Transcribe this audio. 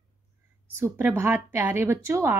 सुप्रभात प्यारे बच्चों।